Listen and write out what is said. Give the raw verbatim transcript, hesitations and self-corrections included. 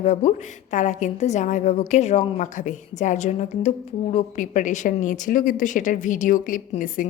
বাবুর, তারা কিন্তু জামাইবাবুকে রং মাখাবে, যার জন্য কিন্তু পুরো প্রিপারেশান নিয়েছিল, কিন্তু সেটার video clip missing.